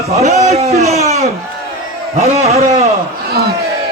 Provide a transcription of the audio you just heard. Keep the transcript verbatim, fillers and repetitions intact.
Jai Sriram. Har Har.